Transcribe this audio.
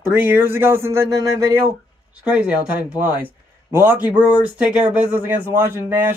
3 years ago since I've done that video? It's crazy how time flies. Milwaukee Brewers take care of business against the Washington Nationals.